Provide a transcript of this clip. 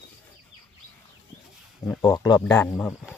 มันออกรอบด้านครับ